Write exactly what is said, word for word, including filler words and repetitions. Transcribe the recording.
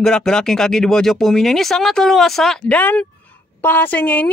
Gerak-gerakin kaki di bojok buminya ini sangat leluasa dan bahasanya ini.